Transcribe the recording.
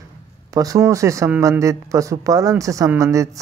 पशुओं से संबंधित, पशुपालन से संबंधित।